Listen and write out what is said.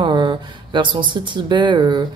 Vers son site eBay.